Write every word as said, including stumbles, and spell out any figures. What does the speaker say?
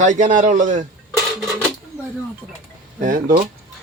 സഹായിക്കാൻ ആരാ ഉള്ളത്? ഏ, എന്തോ?